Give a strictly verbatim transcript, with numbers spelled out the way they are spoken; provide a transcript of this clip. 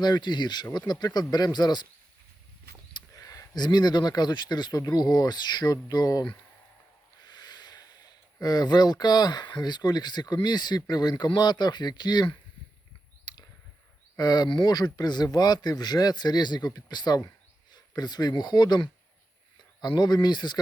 Навіть і гірше. От, наприклад, беремо зараз зміни до наказу чотириста два щодо е, В Л К, військово-лікарських комісій при воєнкоматах, які е, можуть призивати вже, це Резніков підписав перед своїм уходом, а новий міністр сказав,